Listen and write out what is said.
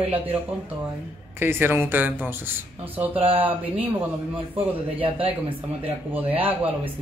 Y la tiró con todo ahí. ¿Qué hicieron ustedes entonces? Nosotras vinimos cuando vimos el fuego desde allá atrás y comenzamos a tirar cubos de agua, los vecinos.